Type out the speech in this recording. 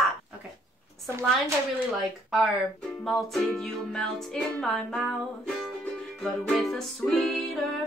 Okay. Some lines I really like are, malted you melt in my mouth, but with a sweeter